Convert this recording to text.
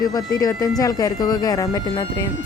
ഒരു 10-25 ആൾക്കാർക്കൊക്കെ കയറാൻ പറ്റുന്ന അത്രയും.